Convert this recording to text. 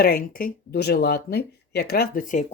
Старенький, дуже ладний, якраз до цієї.